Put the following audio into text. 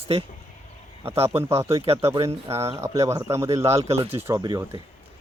ते आता आपण पाहतोय की आतापर्यंत आपल्या भारतामध्ये लाल कलरची स्ट्रॉबेरी होते.